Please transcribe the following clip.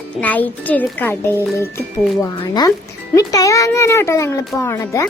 Night ഒരു കടയിലേക്ക് പോവാണ്. മിഠായി വാങ്ങാനാട്ടോ ഞങ്ങൾ പോണത്.